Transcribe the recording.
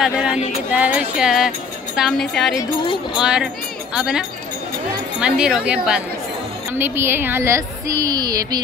राधा रानी के दर्शन, सामने से आ रही धूप और अब ना मंदिर हो गया बंद। हमने पी है यहाँ लस्सी, ये पी।